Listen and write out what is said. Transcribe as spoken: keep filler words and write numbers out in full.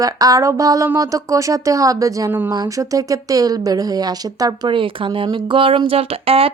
আরও ভালো মতো কষাতে হবে যেন মাংস থেকে তেল বের হয়ে আসে। তারপরে এখানে আমি গরম জলটা অ্যাড।